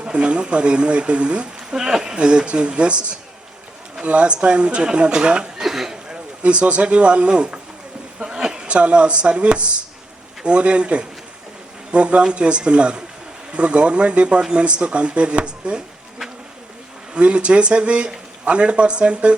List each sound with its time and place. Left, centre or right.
0.0 s speech: right
4.0 s speech: right
5.6 s a sound: centre
6.4 s speech: right
8.4 s a sound: centre
8.6 s speech: right
17.2 s speech: right